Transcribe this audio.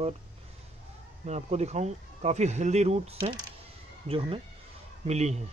और मैं आपको दिखाऊं, काफ़ी हेल्दी रूट्स हैं जो हमें मिली हैं।